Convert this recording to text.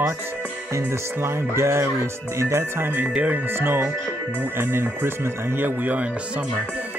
In the Slime Diaries. In that time, in there in snow and then Christmas, and here we are in the summer.